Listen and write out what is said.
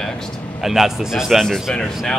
Next. And that's the suspenders. Now.